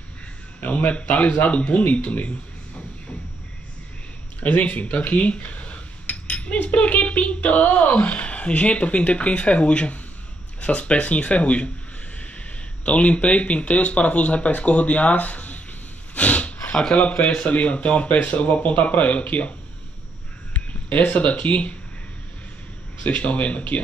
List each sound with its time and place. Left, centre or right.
0.6 s speech: left
4.4 s speech: left
16.2 s a sound: left
16.9 s speech: left
20.5 s speech: left
23.0 s speech: left